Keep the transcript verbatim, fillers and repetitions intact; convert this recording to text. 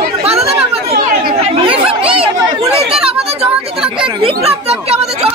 বাধা দেবে আমাদের? এসব কি? পুলিশদের আমাদের জবাব দিতে লাগবে, বিপ্লব দেবকে আমাদের।